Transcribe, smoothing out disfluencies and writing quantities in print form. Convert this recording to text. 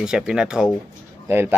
Siya pinatow dahil.